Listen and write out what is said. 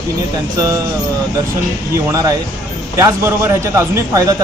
त्यांचं दर्शन ही होणार आहे. त्याचबरोबर ह्याच्यात अजून एक फायदा.